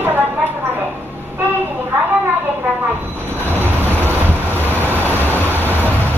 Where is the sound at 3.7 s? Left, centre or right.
Right.